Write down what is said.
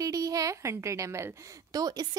है 100 ml। तो इससे